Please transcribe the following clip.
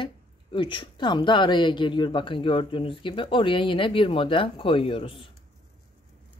3. Tam da araya geliyor bakın gördüğünüz gibi. Oraya yine bir model koyuyoruz.